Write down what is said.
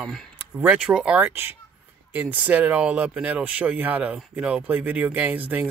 RetroArch and set it all up, and that'll show you how to, you know, play video games and things.